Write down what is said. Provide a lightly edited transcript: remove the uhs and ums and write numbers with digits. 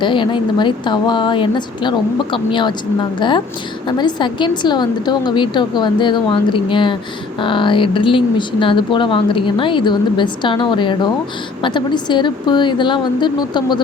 ஏன்னா இந்த மாதிரி தவா, எண்ணெய் சட்டிலாம் ரொம்ப கம்மியாக வச்சுருந்தாங்க. அது மாதிரி செகண்ட்ஸில் வந்துட்டு உங்கள் வீட்டுக்கு வந்து எதுவும் வாங்குறீங்க, ட்ரில்லிங் மிஷின் அது போல் வாங்குறீங்கன்னா இது வந்து பெஸ்ட்டான ஒரு இடம். மற்றபடி செருப்பு இதெல்லாம் வந்து 150.